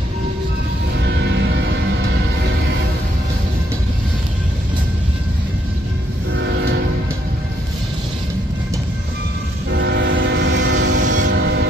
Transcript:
(no speech)